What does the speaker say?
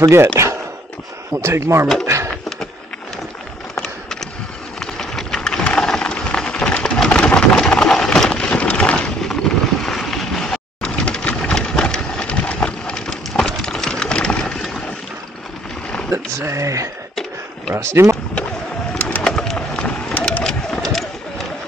Forget. Won't take marmot. It's a rusty.